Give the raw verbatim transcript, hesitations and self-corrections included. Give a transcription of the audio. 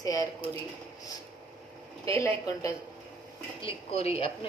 সেয়ার করি, বেল আইকনটা ক্লিক করি আপনি।